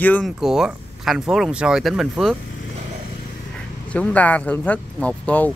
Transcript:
Dương của thành phố Đồng Xoài, tỉnh Bình Phước. Chúng ta thưởng thức một tô.